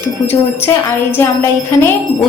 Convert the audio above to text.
তো পুজো হচ্ছে। আর এই যে আমরা এখানে।